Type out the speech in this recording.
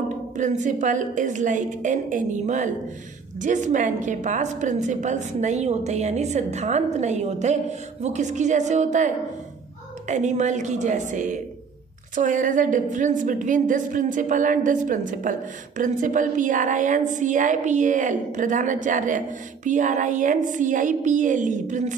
Principal is like an animal. जिस man के पास principles नहीं होते यानी सिद्धांत नहीं होते, वो किसकी जैसे होता है? एनिमल की जैसे। So here is a difference between this principal and this principal. Principal PRINCIPAL, Pradhanacharya, PRINCIPLE,